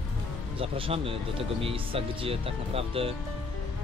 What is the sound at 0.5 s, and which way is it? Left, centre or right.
Speech, centre.